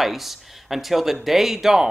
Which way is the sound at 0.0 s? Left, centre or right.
Centre.